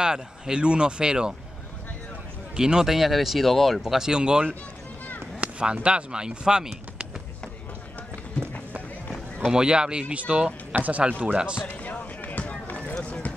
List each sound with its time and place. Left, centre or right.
0.0 s speech: centre
2.5 s speech: centre
3.8 s speech: centre
8.4 s run: left
9.5 s speech: centre
11.6 s basketball bounce: left
13.0 s clip-clop: left